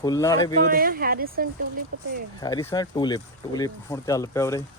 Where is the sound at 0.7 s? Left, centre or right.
Right.